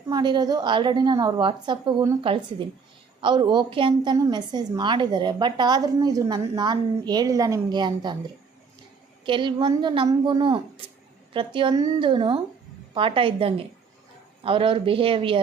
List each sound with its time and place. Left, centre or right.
0.1 s a woman's voice: centre
9.2 s a woman's voice: right